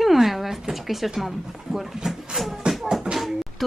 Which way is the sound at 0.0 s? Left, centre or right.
Centre.